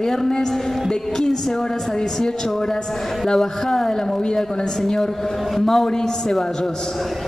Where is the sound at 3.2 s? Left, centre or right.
Centre.